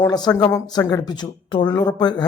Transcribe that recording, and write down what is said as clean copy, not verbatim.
ഓണസംഗമം സംഘടിപ്പിച്ചു. തൊഴിലുറപ്പ്.